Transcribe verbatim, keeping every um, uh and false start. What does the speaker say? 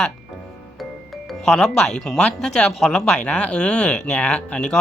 พอรับไหวผมว่าน่าจะพอรับไหวนะ เออเนี่ยฮะอันนี้ก็